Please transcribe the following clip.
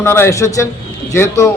ওনারা এসেছেন, যেহেতু।